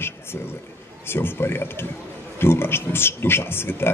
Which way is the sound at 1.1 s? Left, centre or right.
Left.